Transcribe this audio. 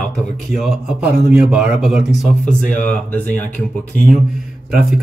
Eu tava aqui, ó, aparando minha barba. Agora tem só que desenhar aqui um pouquinho pra ficar.